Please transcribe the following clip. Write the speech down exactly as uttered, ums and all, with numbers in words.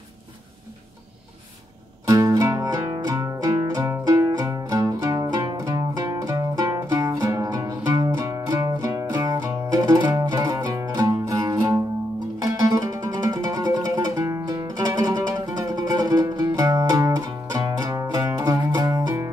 (no speech)